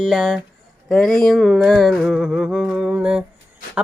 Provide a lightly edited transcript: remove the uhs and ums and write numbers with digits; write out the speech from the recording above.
കരയുന്ന.